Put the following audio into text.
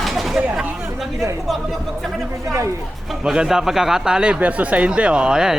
Maganda pagkakatali versus sa hindi. Oh, ayan.